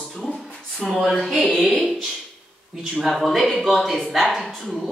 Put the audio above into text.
To small h, which you have already got as 32.